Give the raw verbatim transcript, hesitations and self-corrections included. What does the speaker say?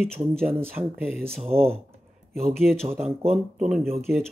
존재하는 상태에서 여기에 저당권 또는 여기에.